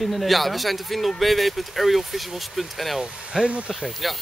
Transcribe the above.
Vinden? Ja, we zijn te vinden op www.aerialvisuals.nl. Helemaal te gek. Ja.